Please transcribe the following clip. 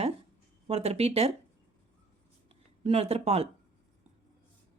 ஒருத்தர் பீட்டர், இன்னொருத்தர் பால்.